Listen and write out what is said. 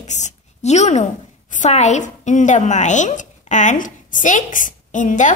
You know, 5 in the mind and 6 in the